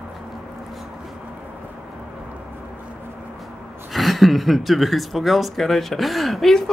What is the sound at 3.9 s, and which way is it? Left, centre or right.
Speech, centre.